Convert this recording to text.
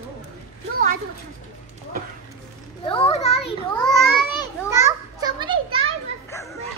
No, I don't trust you. No, Daddy, no. Daddy, no. Somebody died.